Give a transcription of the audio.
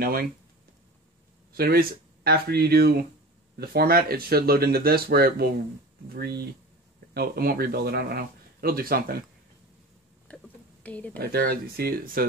Knowing. So anyways, after you do the format, it should load into this where it will no, it won't rebuild it. I don't know. It'll do something. Right there, as you see, it says.